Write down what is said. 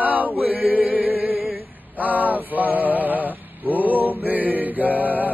Yahweh, Alpha, Omega.